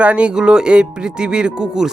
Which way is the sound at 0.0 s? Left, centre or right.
Right.